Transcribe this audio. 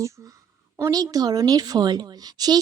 অনেক ধরনের ফল। সেই।